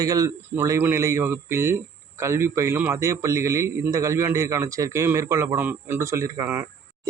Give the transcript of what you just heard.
நுழைவு நிலை வகுப்பில் கல்வி பயிலும் அதே பள்ளிகளில் இந்த கல்வியாண்டிற்கான சேர்க்கையும் மேற்கொள்ளப்படும் என்று சொல்லியிருக்காங்க.